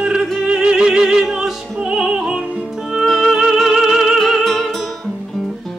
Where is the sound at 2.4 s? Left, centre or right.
Right.